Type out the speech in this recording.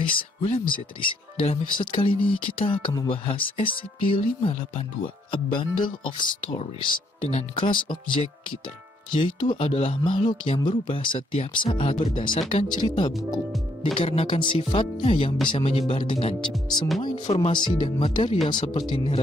Guys, William Z di sini. Dalam episode kali ini kita akan membahas SCP-582, A Bundle of Stories, dengan kelas objek Keter, yaitu adalah makhluk yang berubah setiap saat berdasarkan cerita buku. Dikarenakan sifatnya yang bisa menyebar dengan cepat, semua informasi dan material seperti